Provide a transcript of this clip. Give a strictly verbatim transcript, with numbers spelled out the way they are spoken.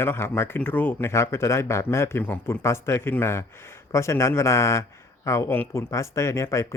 โลหะมาขึ้นรูปนะครับ ก็จะได้แบบแม่พิมพ์ของปูนปลาสเตอร์ขึ้นมา เพราะฉะนั้นเวลาเอาองค์ปูนปลาสเตอร์เนี้ยไป